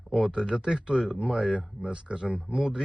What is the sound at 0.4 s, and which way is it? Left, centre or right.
Speech, right.